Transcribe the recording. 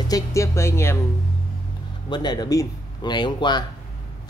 Check tiếp với anh em vấn đề là pin ngày hôm qua.